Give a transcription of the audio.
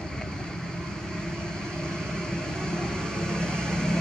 (no speech)